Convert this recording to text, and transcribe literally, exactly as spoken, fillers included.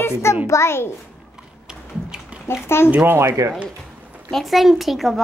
Just a bite. Next time you won't like it. Bite. Next time, take a bite.